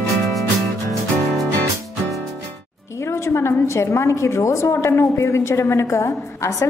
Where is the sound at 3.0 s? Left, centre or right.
Left.